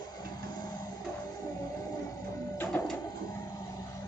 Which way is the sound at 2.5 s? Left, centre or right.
Left.